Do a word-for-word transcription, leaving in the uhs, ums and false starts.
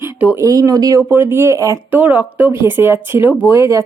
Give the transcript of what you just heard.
তো এই নদীর ওপর দিয়ে এত রক্ত ভেসে যাচ্ছিলো, বয়ে যাচ্ছিল।